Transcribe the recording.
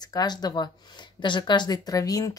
Каждого, даже каждой травинки.